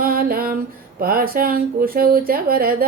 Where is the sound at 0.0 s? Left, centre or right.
Right.